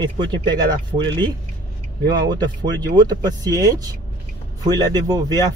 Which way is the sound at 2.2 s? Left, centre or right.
Centre.